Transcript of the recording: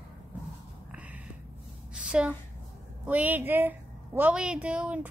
So, what we do in